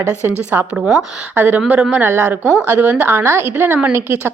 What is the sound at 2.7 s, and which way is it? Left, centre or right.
Speech, right.